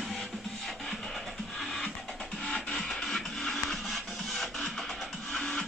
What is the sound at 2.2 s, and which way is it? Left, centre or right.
Music, centre.